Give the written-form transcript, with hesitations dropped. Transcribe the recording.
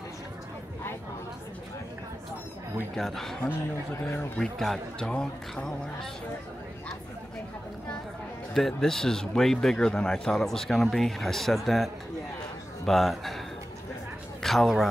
We got honey over there. We got dog collars. This is way bigger than I thought it was going to be. I said that, but Colorado.